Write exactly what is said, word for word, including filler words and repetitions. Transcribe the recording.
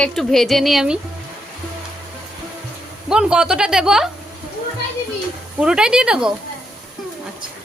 একটু ভেজে নিই আমি। বোন, কতটা দেবো? পুরোটাই দিয়ে দেবো? আচ্ছা।